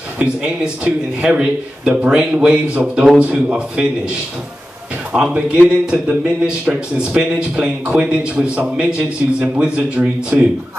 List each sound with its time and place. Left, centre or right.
0.2 s a man's voice: centre
5.1 s a man's voice: centre